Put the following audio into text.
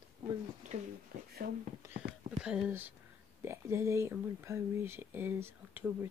When it's gonna be like filmed, because the date I'm gonna probably release it is October.